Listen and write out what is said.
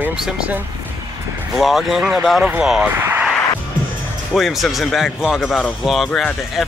William Simpson, vlogging about a vlog. William Simpson back, vlog about a vlog. We're at the